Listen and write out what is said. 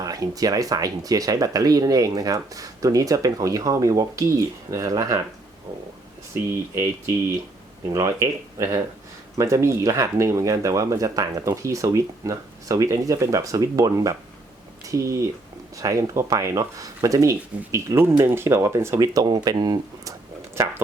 หินเจียไร้สายหินเจียใช้แบตเตอรี่นั่นเองนะครับ ตัวนี้จะเป็นของยี่ห้อ Milwaukee นะฮะรหัส CAG 100X นะฮะมันจะมีอีกรหัสหนึ่งเหมือนกันแต่ว่ามันจะต่างกันตรงที่สวิตช์เนาะสวิตช์อันนี้จะเป็นแบบสวิตช์บนแบบ ที่ใช้กันทั่วไปเนาะมันจะมีอีกรุ่นหนึ่งที่แบบว่าเป็นสวิตช์ตรงเป็น จับตรง